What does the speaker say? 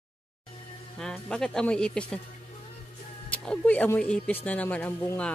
Ha? Bakit amoy ipis na? Agoy, amoy ipis na naman ang bunga.